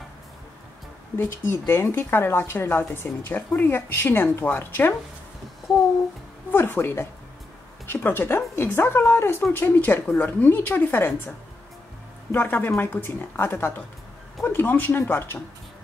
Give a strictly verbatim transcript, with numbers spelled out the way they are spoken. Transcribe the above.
Deci identic care la celelalte semicercuri și ne întoarcem cu vârfurile. Și procedăm exact ca la restul semicercurilor, nicio diferență. Doar că avem mai puține, atâta tot. Continuăm și ne întoarcem.